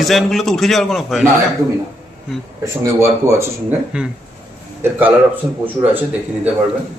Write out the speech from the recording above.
ডিজাইনগুলো তো উঠে যাওয়ার কোনো ভয় নেই না? একদমই না। এর সঙ্গে ওয়ার্কও আছে সঙ্গে। এর কালার অপশন প্রচুর আছে, দেখে নিতে পারবেন।